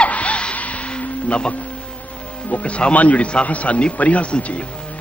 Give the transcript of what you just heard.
నవ్వకు. ఒక సామాన్యుడి సాహసాన్ని పరిహాసం చెయ్యకు.